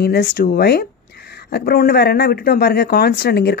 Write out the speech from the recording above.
-2y. அதுக்கப்புறம் ஒன்று வேறு என்ன விட்டுட்டோம் பாருங்கள், கான்ஸ்டன்ட் இங்கே.